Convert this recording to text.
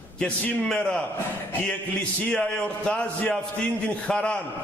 Και σήμερα η Εκκλησία εορτάζει αυτήν την χαρά.